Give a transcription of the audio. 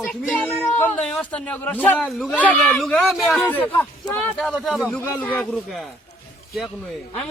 তুমি কম দামি বস্তা নিয়ে ঘুরো। লুগা লুগা লুগা লুগা মে আসছে। লুগা লুগা করো কে? কে কোন? আমি।